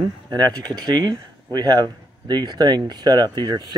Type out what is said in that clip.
And as you can see, we have these things set up. These are